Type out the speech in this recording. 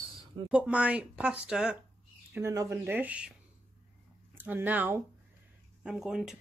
Put my pasta in an oven dish, and now I'm going to